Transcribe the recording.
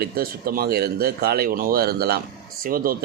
குளித்து சுத்தமாக இருந்து காலை உணவு அருந்தலாம். சிவதோத்திர.